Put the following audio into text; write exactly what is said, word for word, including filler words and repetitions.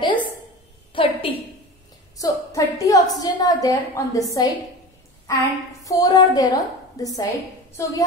Is thirty. So thirty oxygen are there on this side and four are there on this side. So we